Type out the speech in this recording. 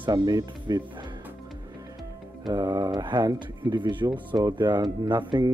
Are made with hand individual, so they are nothing.